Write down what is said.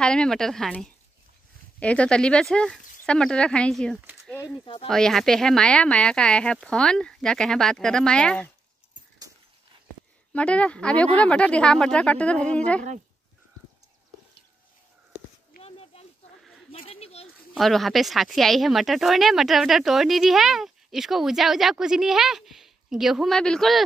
सारे में मटर खाने, ये तो तली बस सब मटर खाने चाहिए। और यहाँ पे है माया, माया का आया है फोन, जाके है बात कर रहा माया। मटर अब ये पूरा मटर दिखा, मटर काटे तो भरी नहीं रहे। और वहाँ पे साक्षी आई है मटर तोड़ने, मटर वटर तोड़ नहीं रही है इसको, उजा उजा कुछ नहीं है गेहूं में बिल्कुल।